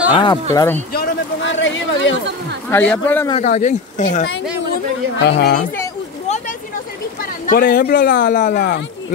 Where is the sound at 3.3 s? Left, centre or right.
Left.